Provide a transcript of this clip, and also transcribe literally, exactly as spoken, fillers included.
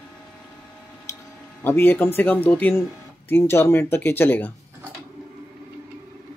अभी ये कम से कम दो तीन तीन चार मिनट तक ये चलेगा।